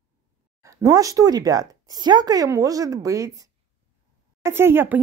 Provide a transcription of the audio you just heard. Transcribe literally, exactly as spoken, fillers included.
Ну а что, ребят, всякое может быть. Хотя я понимаю,